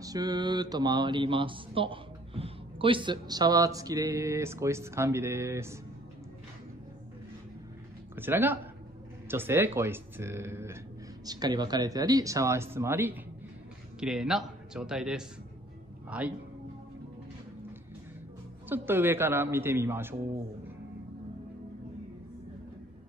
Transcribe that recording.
シューッと回りますと、更衣室、シャワー付きです。更衣室完備です。こちらが女性更衣室。しっかり分かれてあり、シャワー室もあり、綺麗な状態です。はい。ちょっと上から見てみましょう。